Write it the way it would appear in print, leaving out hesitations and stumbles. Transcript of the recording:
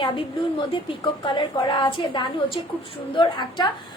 Navy ব্লুর মধ্যে peacock colour করা আছে। দেন হচ্ছে খুব সুন্দর একটা।